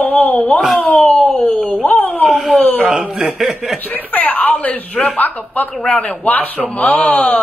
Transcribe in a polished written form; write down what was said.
Whoa, whoa, whoa, whoa, whoa. She said all this drip, I could fuck around and wash them up.